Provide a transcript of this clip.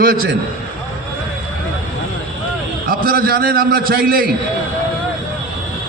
হয়েছেন। আপনারা জানেন, আমরা চাইলেই।